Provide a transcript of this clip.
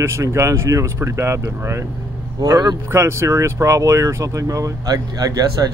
And guns, you knew it was pretty bad then, right? Well, or kind of serious probably or something, maybe? I guess I